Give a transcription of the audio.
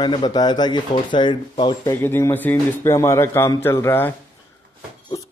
मैंने बताया था कि four side pouch packaging machine जिस पे हमारा काम चल रहा है।